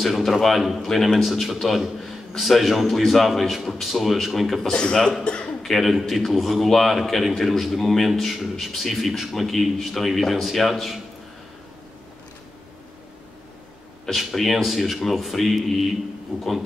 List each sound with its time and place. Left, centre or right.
0.0 s a man's voice: centre
5.2 s a man's voice: left
5.6 s a man's voice: centre
14.1 s a man's voice: centre